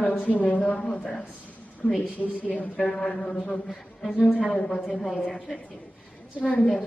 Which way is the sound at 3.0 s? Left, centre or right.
Left.